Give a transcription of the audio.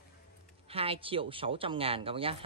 2.600.000 các bác nhá.